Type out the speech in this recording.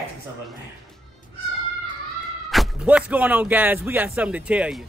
Of Atlanta. What's going on, guys? We got something to tell you.